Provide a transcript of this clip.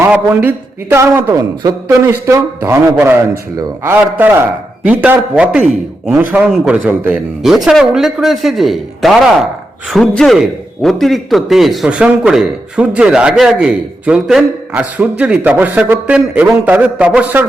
মহাপণ্ডিত পিতার মতন সত্যনিষ্ঠ ধর্মপরায়ণ ছিল, আর তারা পিতার পথেই অনুসরণ করে চলতেন। এছাড়া উল্লেখ রয়েছে যে তারা সূর্যের অতিরিক্ত তেজ শোষণ করে সূর্যের আগে আগে চলতেন আর সূর্যেরই তপস্যা করতেন এবং তাদের তপস্যার